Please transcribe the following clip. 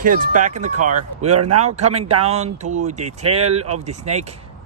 Kids back in the car. We are now coming down to the tail of the snake.